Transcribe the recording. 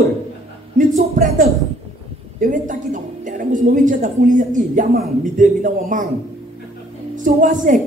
Niet zo prettig. Te wi e taki dan, thermos, maar weet je, dan voel je je, ja man, mi de, mi na wan man. Zo was ik.